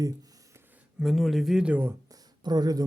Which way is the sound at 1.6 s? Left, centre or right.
Centre.